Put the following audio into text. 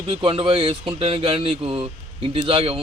కొండపై వేసుకుంటేనే కానీ నీకు ఇంటి జాగా.